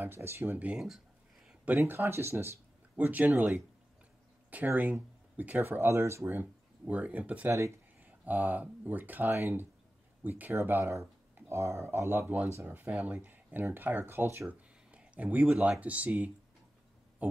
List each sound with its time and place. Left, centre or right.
0.0 s speech: right
0.7 s a sound: centre
1.9 s speech: right
3.0 s speech: right
6.3 s speech: right
12.1 s speech: right
14.5 s a sound: right
15.8 s speech: right
17.2 s a sound: right